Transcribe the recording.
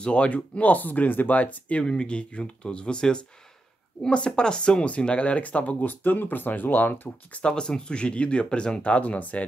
Episódio, nossos grandes debates, eu e o Henrique junto com todos vocês. Uma separação, assim, da galera que estava gostando do personagem do Laurent, o que estava sendo sugerido e apresentado na série.